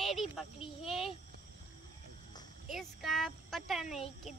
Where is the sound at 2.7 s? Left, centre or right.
Centre.